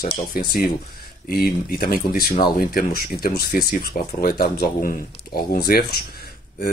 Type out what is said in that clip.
Processo ofensivo e também condicioná-lo em termos defensivos para aproveitarmos alguns erros.